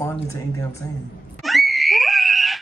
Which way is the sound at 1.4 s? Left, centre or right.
Centre.